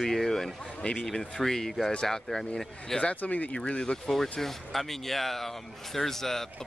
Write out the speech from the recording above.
Of you and maybe even three of you guys out there. I mean, is that something that you really look forward to? I mean, yeah, there's a